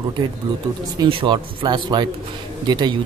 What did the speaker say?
Rotate, Bluetooth, screenshot, flashlight, data use.